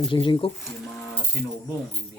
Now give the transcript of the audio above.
Singsing ko. Yung mga sinubong, hindi.